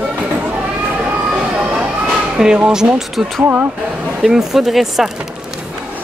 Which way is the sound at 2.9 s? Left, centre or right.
Centre.